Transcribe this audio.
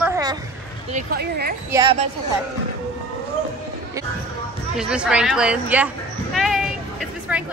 My hair. Did they cut your hair? Yeah, but it's okay. Here's Miss Franklin. Yeah. Hey, it's Miss Franklin.